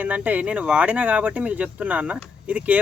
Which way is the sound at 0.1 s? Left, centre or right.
Right.